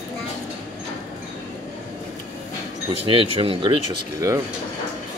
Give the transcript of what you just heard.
Да. Вкуснее, чем греческий, да?